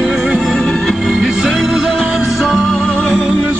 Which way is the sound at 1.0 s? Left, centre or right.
Centre.